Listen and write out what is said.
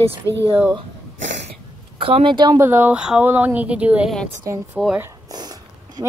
This video. Comment down below how long you could do a handstand for.